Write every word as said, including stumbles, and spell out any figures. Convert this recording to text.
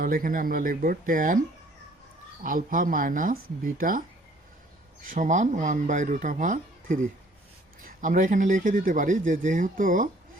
তাহলে এখানে আমরা লিখব tan alpha minus beta সমান one by root over three। আমরা এখানে লিখে দিতে পারি যে যেহেতু।